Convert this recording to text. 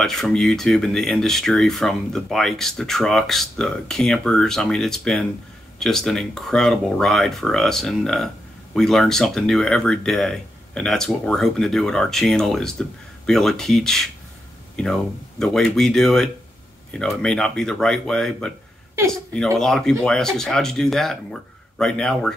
From YouTube and the industry, from the bikes, the trucks, the campers. I mean, it's been just an incredible ride for us, and we learn something new every day. And that's what we're hoping to do with our channel, is to be able to teach, you know, the way we do it. You know, it may not be the right way, but, you know, a lot of people ask us, how'd you do that? And right now we're